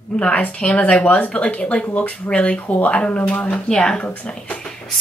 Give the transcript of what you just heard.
Not as tan as I was, but like it like looks really cool. I don't know why. Yeah. It looks nice.